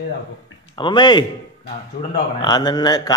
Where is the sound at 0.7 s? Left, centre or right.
Centre.